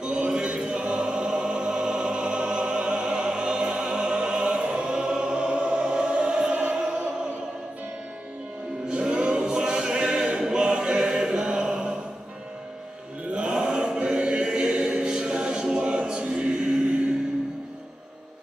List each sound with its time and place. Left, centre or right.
0.0 s choir: right
8.8 s music: right
13.3 s chant: right
16.3 s choir: right